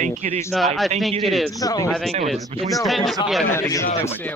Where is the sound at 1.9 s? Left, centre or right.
Centre.